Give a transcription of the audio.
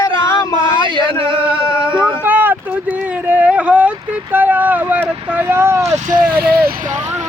रामायण. कृपा तुझी रे होती तयावर तया रे.